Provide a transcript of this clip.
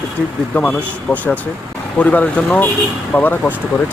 একটি বৃদ্ধ মানুষ বসে আছে। পরিবারের জন্য বাবারা কষ্ট করে।